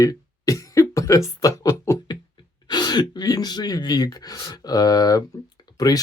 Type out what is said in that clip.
І переставили в інший бік.